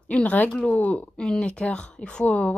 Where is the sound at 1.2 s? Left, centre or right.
Centre.